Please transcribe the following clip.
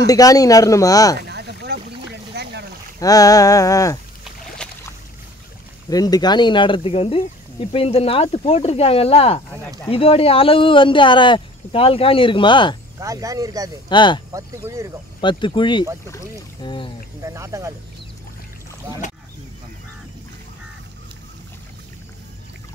ரெண்டு காணி நடணுமா? ரெண்டு காணிக்கு நடுறதுக்கு வந்து இப்போ இந்த நாற்று போட்டிருக்காங்கல்ல, இதோடைய அளவு வந்து அரை கால் காணி இருக்குமா? கால் காணி இருக்காது, 10 குழி இருக்கும். 10 குழி. 10 குழி. இந்த நாத்தங்கால்.